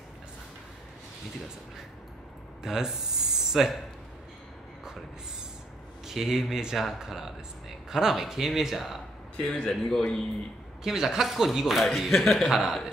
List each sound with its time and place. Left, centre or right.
2.6 s speech: centre
6.0 s speech: centre
9.4 s a man's voice: centre
10.8 s speech: centre